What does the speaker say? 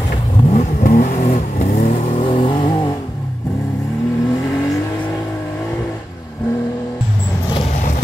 (no speech)